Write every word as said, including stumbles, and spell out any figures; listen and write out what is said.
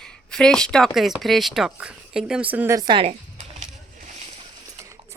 Fresh stock आहे, fresh stock, एकदम सुंदर साड्या.